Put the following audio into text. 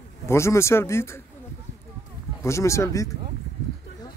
Bonjour monsieur l'arbitre. Bonjour monsieur l'arbitre.